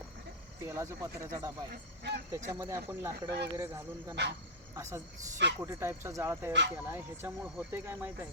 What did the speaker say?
तेलाचा पत्र्याचा डबा आहे, त्याच्यामध्ये आपण लाकडं वगैरे घालून का ना असा शेकोटी टाईपचा जाळा तयार केला आहे. ह्याच्यामुळे होते काय माहीत आहे?